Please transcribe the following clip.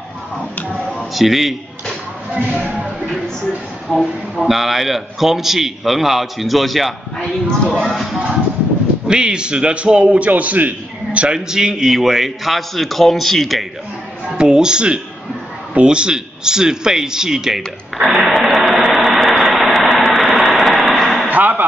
起立。哪来的？空气，很好，请坐下。历史的错误就是曾经以为它是空气给的，不是，不是，是废气给的。他把。